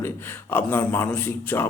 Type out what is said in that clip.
আপনার মানসিক চাপ।